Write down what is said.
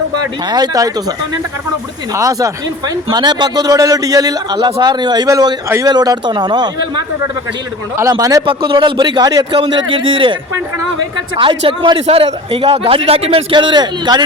ಆಯ್ತು ಆಯ್ತು ಸರ್. ಅಂತ ಕರ್ಕೊಂಡು ಹೋಗ್ಬಿಡ್ತೀನಿ. ಹಾಂ ಸರ್. ನೀನ್ ಫೈನ್. ಮನೆ ಪಕ್ಕದ ರೋಡಲ್ಲೂ DL ಇಲ್ಲ. ಅಲ್ಲ ಸರ್, ನೀವು ಹೈವೇಲ್ ಹೋಗಿ, ಹೈವೇಲ್ ಓಡಾಡ್ತಾವ ನಾನು. ಹೈವೇಲ್ ಮಾತ್ರ ಓಡಾಡ್ಬೇಕಾ DL ಹಿಡ್ಕೊಂಡು? ಅಲ್ಲ, ಮನೆ ಪಕ್ಕದ ರೋಡಲ್ಲಿ ಬರೀ ಗಾಡಿ ಎತ್ಕೊಂಡ್ ಬಂದಿರೋದು ಕೇಳ್ತಿದ್ದೀರಿ. ಚೆಕ್ ಪಾಯಿಂಟ್ ಕಣ, ವೆಹಿಕಲ್ ಚೆಕ್. ಆಯ್ತು, ಚೆಕ್ ಮಾಡಿ ಸರ್. ಈಗ ಗಾಡಿ ಡಾಕ್ಯುಮೆಂಟ್ಸ್ ಕೇಳಿದ್ರಿ, ಗಾಡಿ.